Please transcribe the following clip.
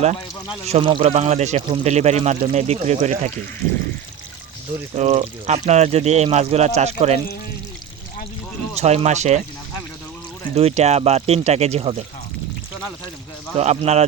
সমগ্র বাংলাদেশে হোম ডেলিভারির মাধ্যমে বিক্রি করে থাকি। তো আপনারা যদি এই মাছগুলা চাষ করেন, 6 মাসে 2টা বা 3টা কেজি হবে। তো আপনারা।